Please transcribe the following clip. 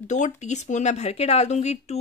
2 teaspoon मैं भर के डाल दूंगी। 2